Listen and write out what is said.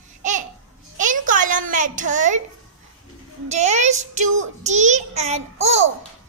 In column method, there is two T and O.